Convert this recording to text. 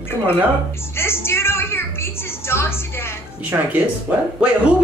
Come on now. This dude over here beats his dog to death. You trying to kiss? What? Wait, who